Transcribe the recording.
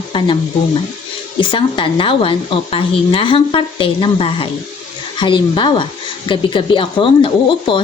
Panambungan, isang tanawan o pahingahang parte ng bahay. Halimbawa, gabi-gabi akong nauupo.